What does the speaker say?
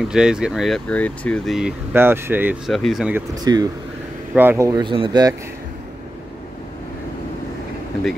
Jay's getting ready to upgrade to the bow shade, so he's gonna get the two rod holders in the deck and be